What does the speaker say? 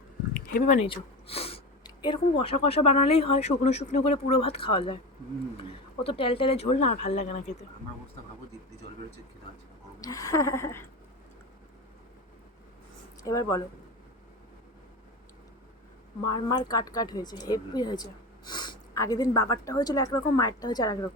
Heavy বানিয়েছো। এরকম কষা কষা বানালেই হয়, শুকনো শুকনো করে পুরো ভাত খাওয়া যায়। অত টেল টেলে ঝোল না আর ভাল লাগে না খেতে। আমার অবস্থা ভাবো, জিভ দিয়ে জল বেরোচ্ছে, খেতে পারছি না, গরম। এবার বলো। মার মার কাট কাট হয়েছে, হেভি হয়েছে। আগের দিন বাবারটা হয়েছিল একরকম, মায়েরটা হয়েছে আর একরকম।